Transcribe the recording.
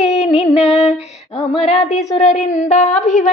ನಿನ್ನ ಅಮರಾದಿ ಸುರರಿಂದ.